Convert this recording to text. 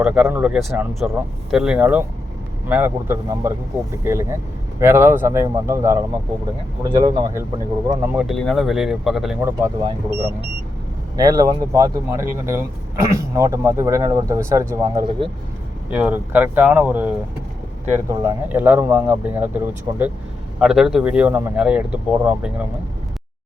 Current location அனுப்பிச்சிட்றோம். தெரியலனாலும் மேலே கொடுத்துருக்க நம்பருக்கு கூப்பிட்டு கேளுங்க. வேறு ஏதாவது சந்தேகமாக இருந்தாலும் தாராளமாக கூப்பிடுங்க. முடிஞ்ச அளவுக்கு நம்ம ஹெல்ப் பண்ணி கொடுக்குறோம். நம்ம இல்லைனாலும் வெளியே பக்கத்துலேயும் கூட பார்த்து வாங்கி கொடுக்குறோங்க. நேரில் வந்து பார்த்து மாடுகள் கன்றுகள் நோட்டம் பார்த்து விலை நிலவரத்தை விசாரித்து வாங்குறதுக்கு இது ஒரு கரெக்டான ஒரு தேர் திருவிழாங்க. எல்லோரும் வாங்க அப்படிங்கிறத தெரிவிச்சுக்கொண்டு அடுத்தடுத்த வீடியோ நம்ம நிறைய எடுத்து போடுறோம் அப்படிங்கிறவங்க.